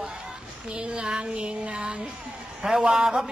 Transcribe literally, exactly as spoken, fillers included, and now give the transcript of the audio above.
เงงงางเงงงาง แพรวาครับ